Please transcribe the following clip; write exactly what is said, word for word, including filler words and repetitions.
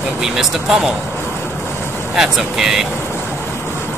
But we missed a pummel. That's okay.